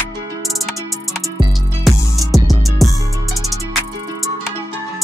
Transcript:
(no speech)